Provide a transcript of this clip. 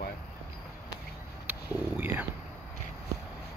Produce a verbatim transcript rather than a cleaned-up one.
Oh yeah.